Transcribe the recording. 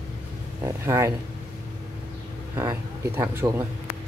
Đấy, 2 này, 2 đi thẳng xuống này.